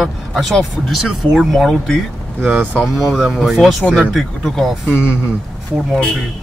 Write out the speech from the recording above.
I saw. Did you see the Ford Model T? Yeah, some of them were The first one that took off. Ford Model T.